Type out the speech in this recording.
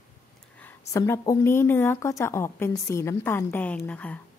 สำหรับองค์นี้เนื้อก็จะออกเป็นสีน้ำตาลแดงนะคะ